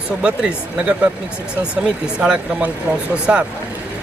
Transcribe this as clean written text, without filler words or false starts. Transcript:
132 નગર પ્રાથમિક શિક્ષણ સમિતિ, શાળા ક્રમાંક 307.